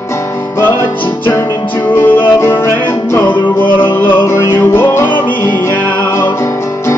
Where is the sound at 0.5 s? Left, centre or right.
Left.